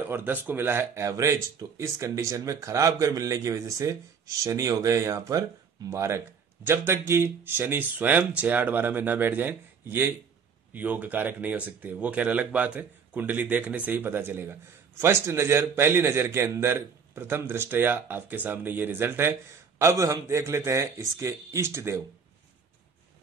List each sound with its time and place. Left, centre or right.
0.0 s speech: right
1.0 s a man's voice: right
19.8 s a man's voice: right